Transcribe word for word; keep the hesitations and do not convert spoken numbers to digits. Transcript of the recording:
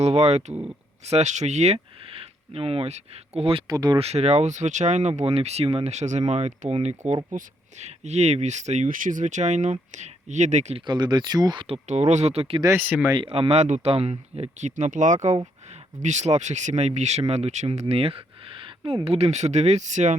Заливають все, що є. Ось. Когось подорозширяв, звичайно, бо не всі в мене ще займають повний корпус. Є і відстаючі, звичайно, є декілька ледацюг, тобто розвиток іде сімей, а меду там, як кіт наплакав. В більш слабших сімей більше меду, чим в них. Ну, будемо все дивитися.